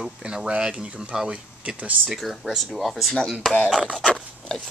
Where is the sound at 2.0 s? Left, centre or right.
Centre.